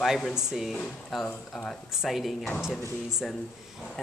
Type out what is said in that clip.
Vibrancy of exciting activities and